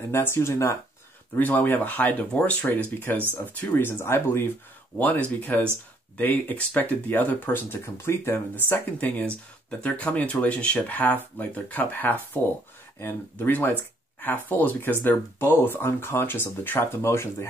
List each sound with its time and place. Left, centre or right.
0.1 s speech: left
1.3 s speech: left
9.2 s speech: centre
13.4 s speech: left